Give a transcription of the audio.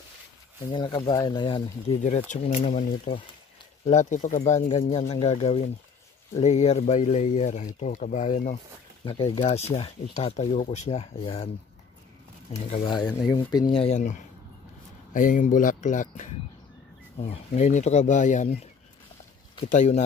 Ganyan lang kabayan, ayan. Didiretso ko na naman ito. Lahat ito kabayan, ganyan ang gagawin. Layer by layer. Ito kabayan, no. Nakahiga siya. Itatayo ko siya. Ayan. Ayan kabayan. Ay, yung pinya yan, no. Ayan yung bulaklak. Oh, ngayon ito kabayan, itayo na.